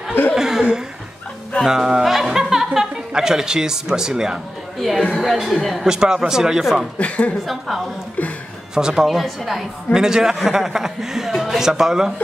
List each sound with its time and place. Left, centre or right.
0.4 s chuckle: centre
1.7 s music: centre
3.1 s a man's voice: centre
4.7 s speech: centre
5.9 s a man's voice: centre
7.0 s a woman's voice: left
7.4 s speech: centre
8.2 s a sound: left
8.7 s speech: centre
9.9 s a man's voice: centre